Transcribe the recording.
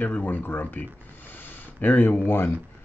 Everyone grumpy. Area 1.